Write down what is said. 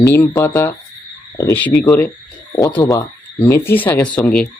নিম পাতা রেসিপি করে অথবা মেথি শাকের সঙ্গে।